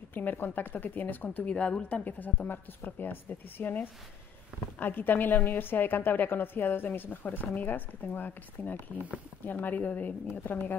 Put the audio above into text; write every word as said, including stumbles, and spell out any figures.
El primer contacto que tienes con tu vida adulta, empiezas a tomar tus propias decisiones. Aquí también en la Universidad de Cantabria conocí a dos de mis mejores amigas, que tengo a Cristina aquí y al marido de mi otra amiga.